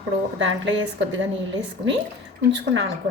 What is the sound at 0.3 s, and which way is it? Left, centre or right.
Speech, right.